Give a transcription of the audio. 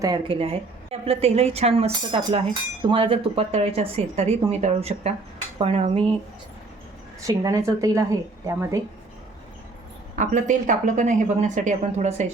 तयार केले आहे. आपलं तेलही छान मस्त तापलं आहे. तुम्हाला जर तुपात तळायचे असेल तरी तुम्ही तळू शकता, पण मी शेंगदाण्याचं तेल आहे त्यामध्ये आपलं तेल तापलं का नाही हे बघण्यासाठी आपण थोडासा.